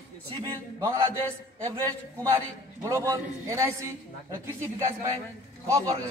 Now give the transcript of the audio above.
Civil, Bangladesh, Everest, Kumari, global, NIC र कृषि विकास ब्याङ्क क वर्ग।